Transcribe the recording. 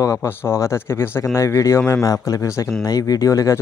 आपका स्वागत है इसके फिर से एक नई वीडियो में। मैं आपके लिए फिर से एक नई वीडियो लेकर।